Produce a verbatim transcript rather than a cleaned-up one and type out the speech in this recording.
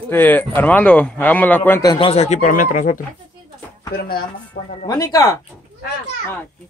Este, Armando, hagamos la cuenta entonces aquí para mientras nosotros. Pero me da más cuando Mónica. Ah, aquí.